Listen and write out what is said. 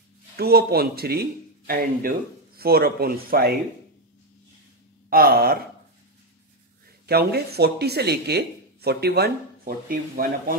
2/3 and 4/5 are क्या होंगे, 40 से लेके 41, 41 अपॉन।